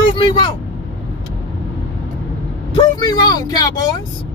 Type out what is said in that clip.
Prove me wrong. Prove me wrong, Cowboys.